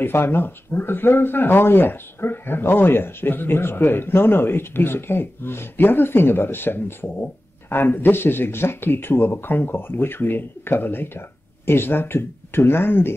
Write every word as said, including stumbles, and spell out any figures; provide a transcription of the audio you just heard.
Five knots. As low as that? Oh, yes. Good heavens. Oh, yes. It's, it's great. No, no, it's a piece Yeah. of cake. Mm. The other thing about a seven four, and this is exactly true of a Concorde, which we'll cover later, is that to, to land the